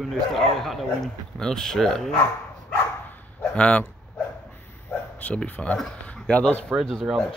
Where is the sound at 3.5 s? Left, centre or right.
Centre.